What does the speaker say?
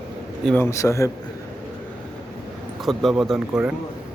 ইমাম সাহেব খুতবা প্রদান করেন।